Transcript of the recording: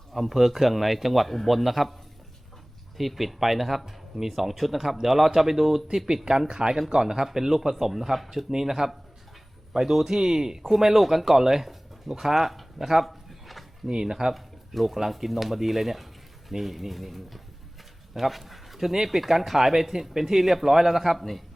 อำเภอเขื่องในจังหวัดอุบลนะครับ ที่ปิดไปนะครับ มี 2 ชุดนะครับ เดี๋ยวเราจะไปดูที่ปิดการขายกันก่อนนะครับ เป็นลูกผสมนะครับ ชุดนี้นะครับ ไปดูที่คู่แม่ลูกกันก่อนเลย ลูกค้านะครับ นี่นะครับ ลูกกำลังกินนมมาดีเลยเนี่ย นี่นี่นี่นี่นะครับ ชุดนี้ปิดการขายไปเป็นที่เรียบร้อยแล้วนะครับนี่